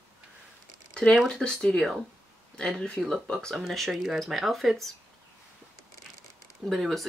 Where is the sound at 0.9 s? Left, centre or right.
Centre.